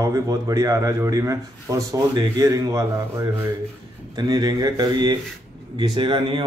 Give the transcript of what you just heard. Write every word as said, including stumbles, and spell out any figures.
भी बहुत बढ़िया आ रहा है जोड़ी में। और सोल देखिए रिंग वाला, ओए होए इतनी रिंग है, कभी ये घिसेगा नहीं।